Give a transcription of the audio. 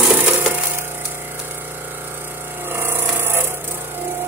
(no speech)